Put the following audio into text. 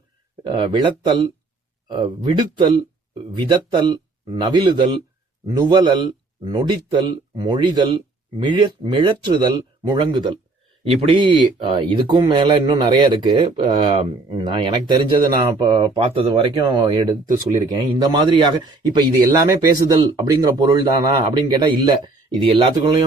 விளத்தல், விடுத்தல், விதத்தல், நவிலுதல், நுவலல், நொடித்தல், மொழிதல், மிழற்றுதல், முழங்குதல். இப்படி இதுக்கும் மேல இன்னும் நிறைய இருக்கு. நான் எனக்கு தெரிஞ்சது நான் பார்த்தது வரைக்கும் எடுத்து சொல்லியிருக்கேன். இந்த மாதிரியாக இப்ப இது எல்லாமே பேசுதல் அப்படிங்கிற பொருள் தானா அப்படின்னு கேட்டா இல்ல. இது எல்லாத்துக்குள்ளயும்.